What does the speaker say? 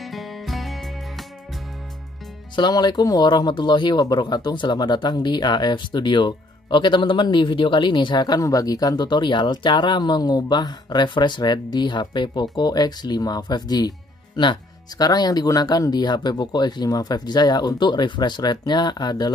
Assalamualaikum warahmatullahi wabarakatuh. Selamat datang di AF Studio. Oke teman-teman, di video kali ini saya akan membagikan tutorial cara mengubah refresh rate di HP Poco X5 5G. Nah, sekarang yang digunakan di HP Poco X5 5G saya untuk refresh rate-nya adalah